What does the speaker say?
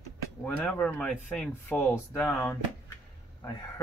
Whenever my thing falls down, I